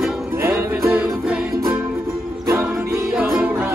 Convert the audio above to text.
Every little thing is gonna be alright.